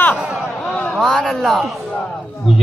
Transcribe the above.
سبحان اللہ۔